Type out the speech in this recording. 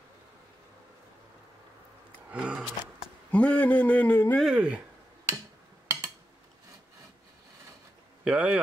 Nee, nee, nee, nee, nee. Ja, ja.